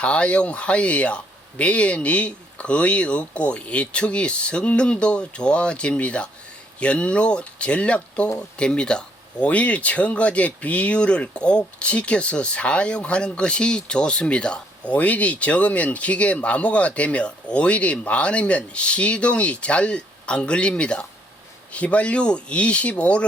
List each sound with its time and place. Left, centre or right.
0.0 s speech: centre